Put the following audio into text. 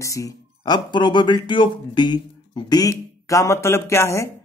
सी। अब probability of D, D का मतलब क्या है?